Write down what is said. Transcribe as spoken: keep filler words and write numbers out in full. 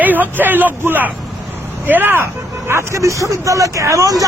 এই হচ্ছে এই লোকগুলা। এরা আজকে বিশ্ববিদ্যালয়কে এমন।